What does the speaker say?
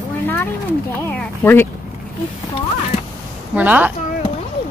We're not even there. It's far. We're not? Far away.